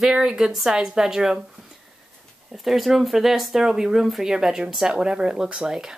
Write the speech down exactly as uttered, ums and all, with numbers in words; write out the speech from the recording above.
Very good sized bedroom. If there's room for this, there will be room for your bedroom set, whatever it looks like.